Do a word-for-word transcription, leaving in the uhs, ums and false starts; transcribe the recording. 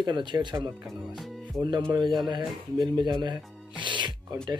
करना, छेड़छाड़ मत करना बस। फ़ोन नंबर में जाना है, ईमेल में जाना है, कॉन्टैक्ट।